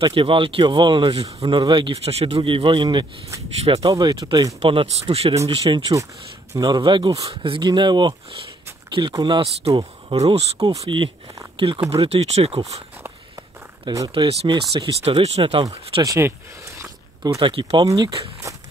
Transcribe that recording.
Takie walki o wolność w Norwegii w czasie II wojny światowej. Tutaj ponad 170 Norwegów zginęło, kilkunastu Rusków i kilku Brytyjczyków. Także to jest miejsce historyczne. Tam wcześniej był taki pomnik.